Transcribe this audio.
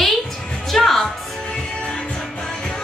8 jumps.